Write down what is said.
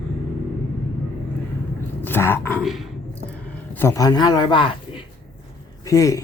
2,500 บาท พี่